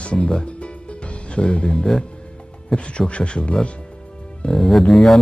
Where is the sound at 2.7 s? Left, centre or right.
Centre.